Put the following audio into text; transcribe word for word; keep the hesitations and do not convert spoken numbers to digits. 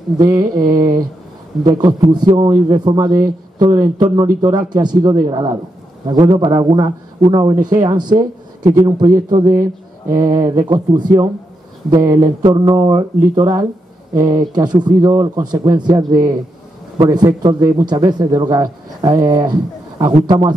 De, eh, de construcción y reforma de todo el entorno litoral que ha sido degradado, ¿de acuerdo? Para alguna una O N G, ANSE, que tiene un proyecto de eh, reconstrucción del entorno litoral eh, que ha sufrido consecuencias de, por efectos de muchas veces de lo que eh, ajustamos.